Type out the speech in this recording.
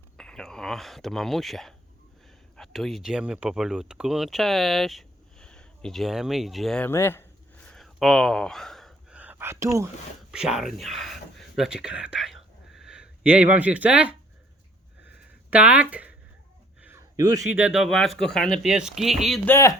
O, to mamusia. A tu idziemy powolutku. Cześć. Idziemy, idziemy. O, a tu psiarnia. Zobaczcie, jak latają. Jej wam się chce? Tak? Już idę do was, kochane pieski, idę.